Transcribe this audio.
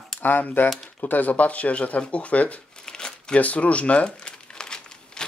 AMD. Tutaj zobaczcie, że ten uchwyt jest różny.